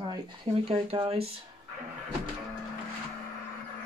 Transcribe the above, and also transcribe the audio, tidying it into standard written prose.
Right, here we go, guys.